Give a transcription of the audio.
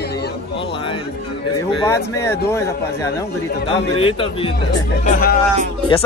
Online. Derrubados 62, rapaziada. Não grita, tá? Não grita, vida. E essa